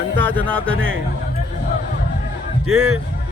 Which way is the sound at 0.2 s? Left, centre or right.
Centre.